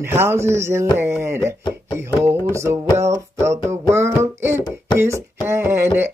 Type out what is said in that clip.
Houses and land. He holds the wealth of the world in his hand.